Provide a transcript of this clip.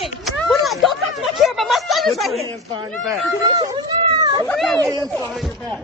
Don't touch my camera. My son is right here. Put your hands behind your back. Put your hands behind your back.